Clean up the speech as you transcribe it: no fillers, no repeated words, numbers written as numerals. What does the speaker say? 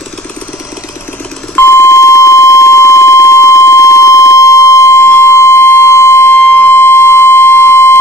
(no speech)